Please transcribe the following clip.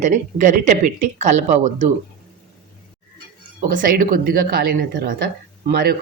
గరిటె పెట్టి కలపవద్దు. ఒక సైడు కొద్దిగా కాలిన తర్వాత మరొక.